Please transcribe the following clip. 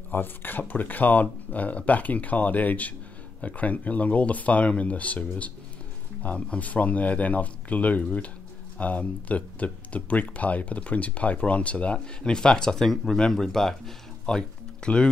I've put a backing card edge along all the foam in the sewers, and from there then I've glued the brick paper, the printed paper onto that. And in fact, I think, remembering back, I glued